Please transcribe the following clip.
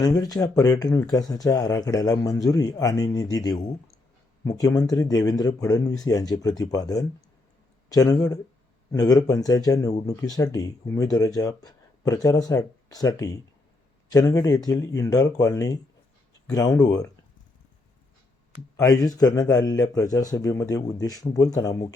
चंदगडच्या पर्यटन विकासाच्या आराखड्याला मंजुरी आणि निधी देऊ, मुख्यमंत्री देवेंद्र फडणवीस यांचे प्रतिपादन. चंदगड नगरपंचायतच्या निवडणुकीसाठी उमेदवाराच्या प्रचारासाठी चंदगड येथील इंडॉल कॉलनी ग्राउंडवर आयोजित करण्यात आलेल्या प्रचारसभेमध्ये उद्देशून बोलताना.